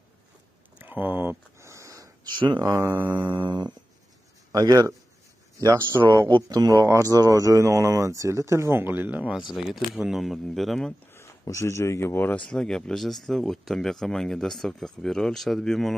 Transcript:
Xo'p. Shu agar yaxshiroq, оптом roq, arzonroq joyini olaman desanglar, telefon qilinglar. Men sizlarga telefon nomerini beraman. O'sha joyga borasizlar, gaplashasizlar, u yerdan bu yoqqa menga доставка qilib bera olishadi bemalol.